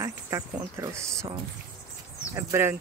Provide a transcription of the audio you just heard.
Que tá contra o sol. É branca.